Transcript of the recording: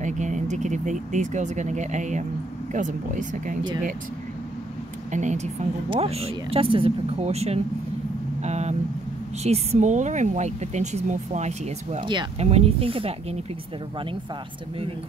Again, indicative, these girls are going to get a, girls and boys are going to get an antifungal wash, just as a precaution. She's smaller in weight, but then she's more flighty as well. Yeah. And when you think about guinea pigs that are running faster, moving